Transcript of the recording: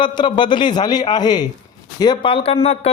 बदली झाली आहे हे पालकांना.